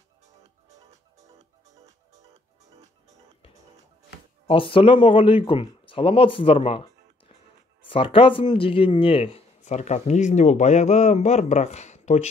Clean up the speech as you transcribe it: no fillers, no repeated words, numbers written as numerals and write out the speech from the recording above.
Ассалаумағалейкум, саламатсыздар ма? Сарказм деген не? Сарказм негізінде ол баяғыдан бар, бірақ.